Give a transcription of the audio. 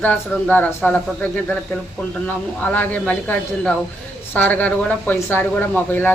వృద్ధాశ్రమం ద్వారా చాలా కృతజ్ఞతలు తెలుపుకుంటున్నాము. అలాగే మల్లికార్జునరావు సార్ గారు కూడా పోయినసారి కూడా మాకు ఇలా.